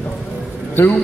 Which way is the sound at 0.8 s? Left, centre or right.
Left.